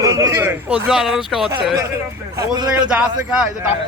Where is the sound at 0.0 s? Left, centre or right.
Centre.